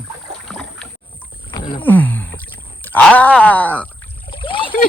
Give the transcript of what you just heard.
Ah!